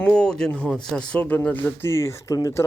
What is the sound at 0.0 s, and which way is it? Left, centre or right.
Speech, centre.